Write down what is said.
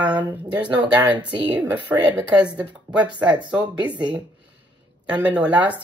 There's no guarantee, I'm afraid, because the website's so busy. And I know last